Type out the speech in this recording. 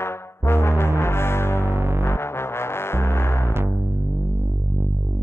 (no speech)